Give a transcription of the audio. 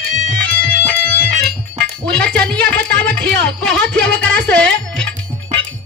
उ नचनिया बतावत हिय, कहत हिय ओकरा से।